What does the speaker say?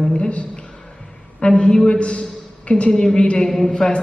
English. And he would continue reading first.